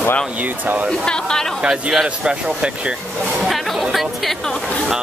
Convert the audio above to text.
Why don't you tell him? No, I don't want to. Guys, you had a special picture. I don't want to.